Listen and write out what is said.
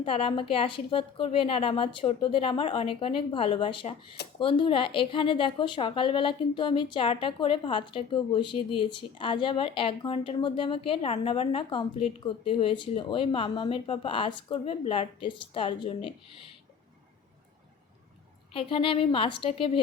তারা আমাকে আশীর্বাদ করবেন, আর আমার ছোটদের আমার অনেক অনেক ভালোবাসা। বন্ধুরা, এখানে দেখো সকালবেলা কিন্তু আমি চাটা করে ভাতটাকেও বসিয়ে দিয়েছি। আজ আবার 1 ঘন্টার মধ্যে আমাকে রান্নাবান্না কমপ্লিট করতে হয়েছিল। ওই মামামের পাপা আজ করবে ব্লাড টেস্ট, তার জন্যে এখানে আমি মাছটাকে।